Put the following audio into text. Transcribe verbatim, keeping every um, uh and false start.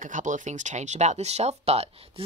A couple of things changed about this shelf, but this